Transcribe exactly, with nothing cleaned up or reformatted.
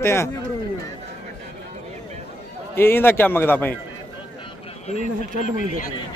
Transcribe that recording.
हैं। ये इंदा क्या मंगदा पई?